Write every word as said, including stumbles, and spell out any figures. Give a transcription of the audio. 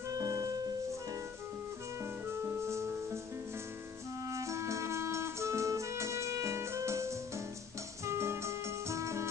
(no speech)